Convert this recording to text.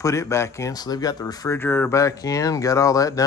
Put it back in. So they've got the refrigerator back in, got all that done.